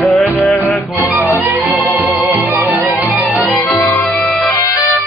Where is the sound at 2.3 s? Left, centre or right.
Right.